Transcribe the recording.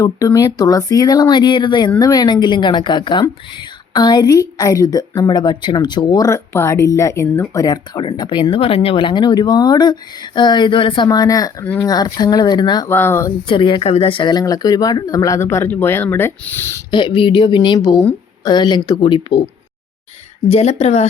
ഒട്ടുമേ തുളസീദളം അരിയരുത് എന്ന് വേണമെങ്കിലും കണക്കാക്കാം. അരി അരുത്, നമ്മുടെ ഭക്ഷണം ചോറ് പാടില്ല എന്നും ഒരർത്ഥം അവിടെ ഉണ്ട്. അപ്പോൾ എന്ന് പറഞ്ഞ പോലെ അങ്ങനെ ഒരുപാട് ഇതുപോലെ സമാന അർത്ഥങ്ങൾ വരുന്ന ചെറിയ കവിതാ ശകലങ്ങളൊക്കെ ഒരുപാടുണ്ട്. നമ്മളത് പറഞ്ഞു പോയാൽ നമ്മുടെ വീഡിയോ പിന്നെയും പോവും, ലെങ്ത് കൂടി പോവും. ജലപ്രവാഹ.